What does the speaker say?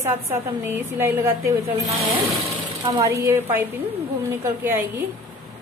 साथ साथ हमने ये सिलाई लगाते हुए चलना है, हमारी ये पाइपिंग घूम निकल के आएगी।